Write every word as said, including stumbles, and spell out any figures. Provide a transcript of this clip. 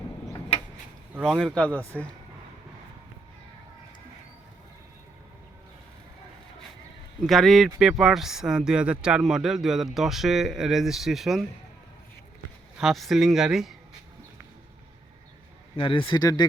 রঙের কাজ আছে। গাড়ির পেপারস দুই হাজার চার মডেল, দুই হাজার দশে registration, half ceiling গাড়ি। গাড়ির সিটের।